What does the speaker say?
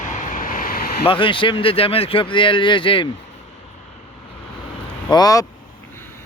Bakın şimdi demir köprüyü elleyeceğim. Hop.